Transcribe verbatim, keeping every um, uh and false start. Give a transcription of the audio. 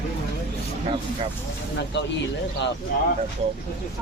ครับครับ นั่งเก้าอี้เลยครับ ครับผม